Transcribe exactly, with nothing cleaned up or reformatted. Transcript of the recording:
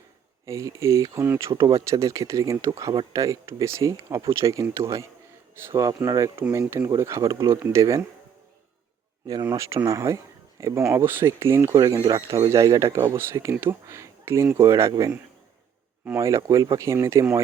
এই এইখন ছোটো বাচ্চাদের ক্ষেত্রে কিন্তু খাবারটা একটু বেশি অপচয় কিন্তু হয়। সো আপনারা একটু মেনটেন করে খাবারগুলো দেবেন যেন নষ্ট না হয়, এবং অবশ্যই ক্লিন করে কিন্তু রাখতে হবে জায়গাটাকে, অবশ্যই কিন্তু ক্লিন করে রাখবেন। ময়লা, কোয়েল পাখি এমনিতেই ময়লা।